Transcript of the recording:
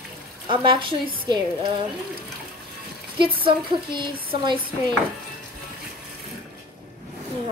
I'm actually scared. Get some cookies, some ice cream.